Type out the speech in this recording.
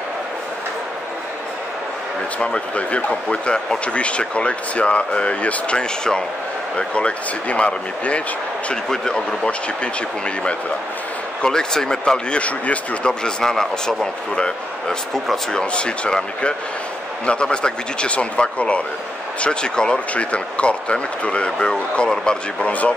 Więc mamy tutaj wielką płytę. Oczywiście kolekcja jest częścią kolekcji Imar Mi 5, czyli płyty o grubości 5,5 mm. Kolekcja Imetal jest już dobrze znana osobom, które współpracują z Sil Ceramikę. Natomiast jak widzicie, są dwa kolory. Trzeci kolor, czyli ten korten, który był kolor bardziej brązowy.